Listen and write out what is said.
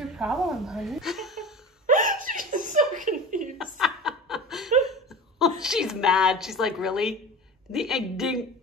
Your problem, honey? She's so confused. She's mad. She's like, really? The ending.